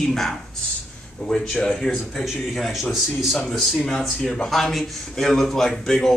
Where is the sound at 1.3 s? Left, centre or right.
Centre.